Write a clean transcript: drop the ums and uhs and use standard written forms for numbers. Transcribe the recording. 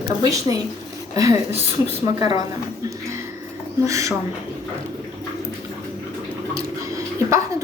Обычный суп з макаронами. Ну що? І пахне.